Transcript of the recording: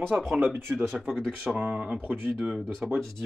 Commence à prendre l'habitude, à chaque fois que dès que je sors un produit de sa boîte, je dis.